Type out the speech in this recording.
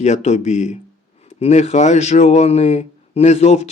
Я тобі. Нехай же вони не.